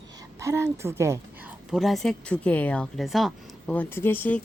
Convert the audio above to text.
파랑 2개, 보라색 2개예요. 그래서 이건 2개씩.